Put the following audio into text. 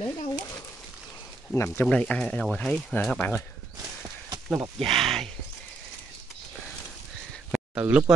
Nằm trong đây ai đâu mà thấy nè các bạn ơi. Nó mọc dài. Từ lúc.